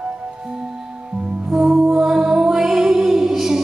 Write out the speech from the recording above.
One wish.